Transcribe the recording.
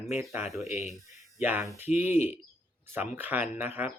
เมตตาตัวเอง อย่างที่ สำคัญนะครับ